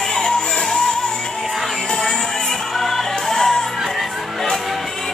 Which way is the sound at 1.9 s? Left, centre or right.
Left.